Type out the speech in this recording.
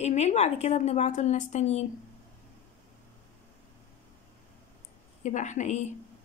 ايميل بعد كده بنبعته لناس تانيين. يبقى إحنا إيه؟